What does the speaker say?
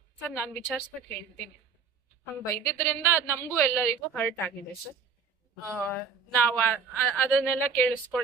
Sir, ನಾನು ವಿಚಾರಿಸ್ಬಿಟ್ಟು ಹೇಳ್ತೀನಿ. ಹಂಗೆ ಬೈದಿದ್ರಿಂದ ಅದು ನಮಗೂ ಎಲ್ಲರಿಗೂ ಹರ್ಟ್ ಆಗಿದೆ ಸರ್. ನಾವು ಅದನ್ನೆಲ್ಲ ಕೇಳಿಸ್ಕೊಳ್ಳಿ.